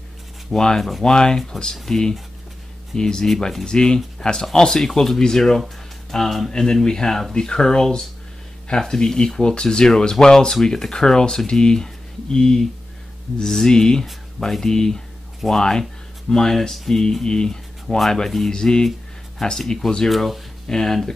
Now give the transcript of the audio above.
Y by y plus d E z by dz has to also equal to be 0. And then we have the curls have to be equal to 0 as well, so we get the curl, so d E z by dy minus d E y by dz has to equal 0, and the